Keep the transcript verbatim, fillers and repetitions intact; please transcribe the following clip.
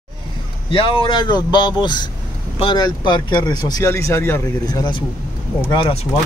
Y ahora nos vamos para el parque a resocializar y a regresar a su hogar, a su